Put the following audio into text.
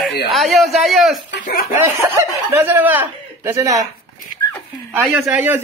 Ayos, ayos. Nasa na ba? Nasa na? Ayos, ayos.